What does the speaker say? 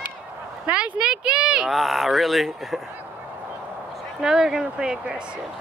Nice, Nikki! Really? Now they're going to play aggressive.